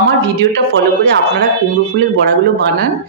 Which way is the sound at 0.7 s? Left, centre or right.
Right.